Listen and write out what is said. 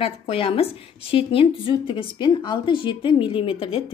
Қоямыз. Шетінен түзу тігіспен 6-7 миллиметрде.